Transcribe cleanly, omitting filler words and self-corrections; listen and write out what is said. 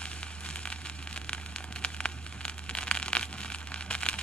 (no speech)